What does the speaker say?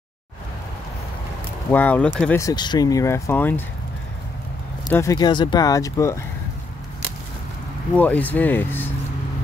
Wow, look at this extremely rare find. Don't think it has a badge, but what is this?